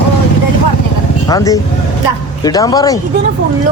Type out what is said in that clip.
ഇടല് പറഞ്ഞേക്കണം. ആന്തി ഇടാൻ പറയും. ഇതിന് ഫുള്ള്.